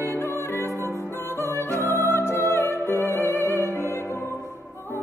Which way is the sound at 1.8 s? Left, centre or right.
Left.